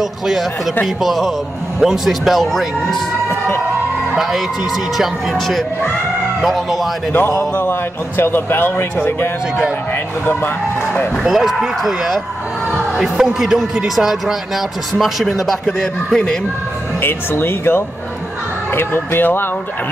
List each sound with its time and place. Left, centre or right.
1.0 s speech: centre
3.3 s speech: left
4.9 s speech: centre
7.1 s speech: left
11.2 s speech: centre
17.0 s speech: left